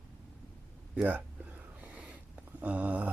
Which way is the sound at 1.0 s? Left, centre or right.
Right.